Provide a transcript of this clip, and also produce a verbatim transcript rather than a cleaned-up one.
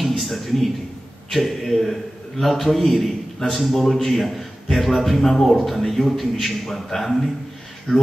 Gli Stati Uniti. Cioè, eh, l'altro ieri la simbologia, per la prima volta negli ultimi cinquanta anni,